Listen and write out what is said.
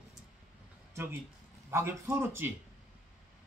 저기 막 이렇게 털었지.